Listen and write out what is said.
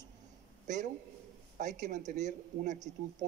Pero hay que mantener una actitud.